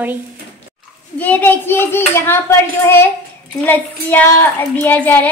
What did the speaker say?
ये देखिए जी, यहाँ पर जो है लस्सियाँ दिया जा रहा है।